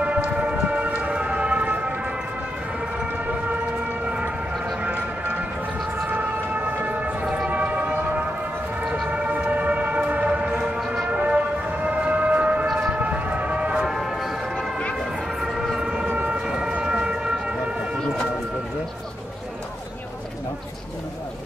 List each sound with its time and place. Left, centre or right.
0.0 s vehicle: centre
2.8 s emergency vehicle: centre
4.8 s music: centre
5.9 s siren: centre
9.1 s train: centre
12.6 s siren: centre
15.0 s train: centre